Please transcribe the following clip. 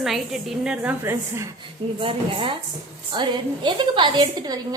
Night dinner தான் friends. இங்கே பாருங்க, அவர் எதுக்குப்பா அதை எடுத்துட்டு வரீங்க?